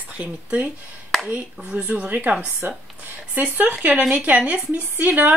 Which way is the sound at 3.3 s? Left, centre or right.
Right.